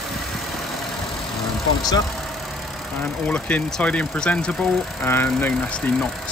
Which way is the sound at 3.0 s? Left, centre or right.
Centre.